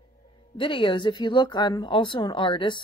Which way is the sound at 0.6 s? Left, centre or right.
Left.